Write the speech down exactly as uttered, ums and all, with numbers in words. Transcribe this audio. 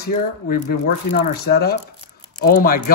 Here, we've been working on our setup. Oh my God.